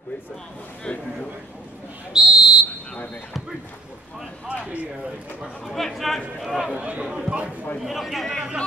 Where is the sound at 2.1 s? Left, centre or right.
Centre.